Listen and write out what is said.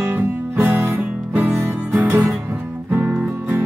(no speech)